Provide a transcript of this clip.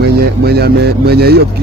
Mwenye hiyo.